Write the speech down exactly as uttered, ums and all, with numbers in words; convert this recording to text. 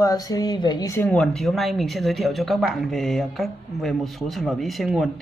Series về i xê nguồn thì hôm nay mình sẽ giới thiệu cho các bạn về các về một số sản phẩm i xê nguồn.